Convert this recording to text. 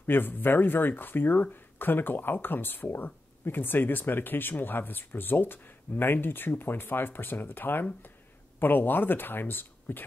We have very, very clear clinical outcomes for. We can say this medication will have this result 92.5% of the time, but a lot of the times we